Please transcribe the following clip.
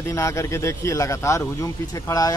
दिन आकर के देखिए, लगातार हुजूम पीछे खड़ा है।